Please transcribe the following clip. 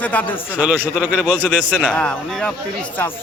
16-17 করে বলছে, দিচ্ছে না। হ্যাঁ, উনিরা 30 চাচ্ছে।